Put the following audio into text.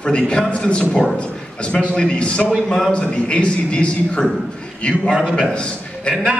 For the constant support, especially the Sewing Moms and the ACDC crew. You are the best. And now,